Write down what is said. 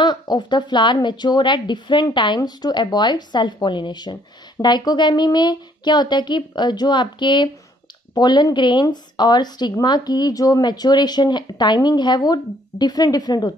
Of the flower mature at different times to avoid self pollination. Dichogamy में क्या होता है कि जो आपके पोलन ग्रेन्स और स्टिग्मा की जो मैच्योरेशन टाइमिंग है वो डिफरेंट डिफरेंट होती।